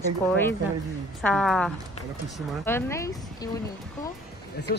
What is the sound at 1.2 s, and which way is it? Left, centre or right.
Speech, centre.